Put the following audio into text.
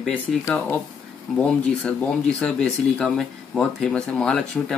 Basilica of Bom Jesus, Bom Jesus basilica में बहुत famous है। महालक्ष्मी।